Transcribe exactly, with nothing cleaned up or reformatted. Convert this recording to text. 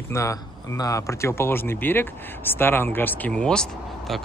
На, на противоположный берег, Староангарский мост. Так,